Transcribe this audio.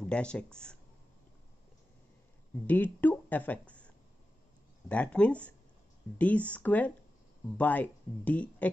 Dash x. D2 fx, that means d square by dx.